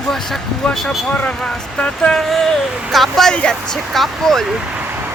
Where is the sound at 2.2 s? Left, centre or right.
Centre.